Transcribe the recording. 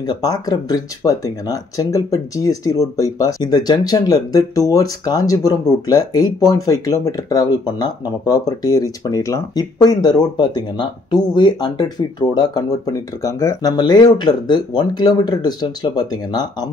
நீங்க பாக்குற பிரிட்ஜ் பாத்தீங்கன்னா செங்கல்பட்டு GST road bypass. இந்த ஜங்ஷன்ல இருந்து டுவர்ட்ஸ் காஞ்சிபுரம் ரூட்ல 8.5 கிலோமீட்டர் டிராவல் பண்ணா நம்ம ப்ராப்பர்ட்டியை ரீச் பண்ணிடலாம். இப்போ இந்த ரோட் பாத்தீங்கன்னா 2 வே 100 ஃபீட் ரோடா கன்வெர்ட் பண்ணிட்டு இருக்காங்க. நம்ம லே அவுட்ல இருந்து 1 கிலோமீட்டர் டிஸ்டன்ஸ்ல பாத்தீங்கன்னா